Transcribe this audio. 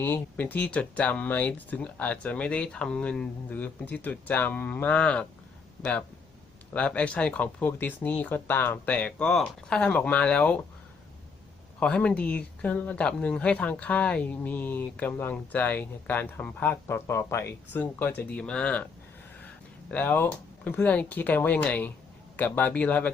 เป็นที่จดจำไหม ถึงอาจจะไม่ได้ทำเงินหรือเป็นที่จดจำมาก แบบ live action ของพวกดิสนีย์ก็ตาม แต่ก็ถ้าทำออกมาแล้ว ขอให้มันดีขึ้นระดับหนึ่งให้ทางค่ายมีกำลังใจในการทำภาคต่อๆไป ซึ่งก็จะดีมาก แล้วเพื่อนๆคิดกันว่ายังไงกับ Barbie Live.